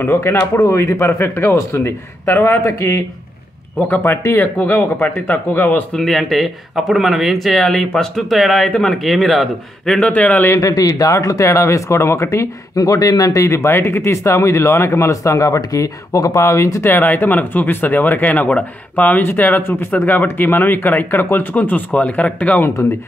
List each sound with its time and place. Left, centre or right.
0.0 s speech: left
5.9 s speech: centre
9.9 s speech: centre
10.6 s speech: left
12.7 s speech: left
16.8 s speech: left